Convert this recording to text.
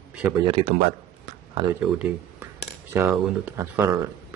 Bisa bayar di tempat atau COD. Bisa untuk transfer.